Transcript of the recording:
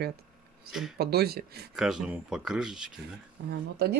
Всем по дозе. Каждому по крышечке, да? Ага, ну вот один.